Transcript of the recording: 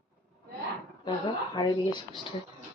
দেখো, আর এদিকে সসটা।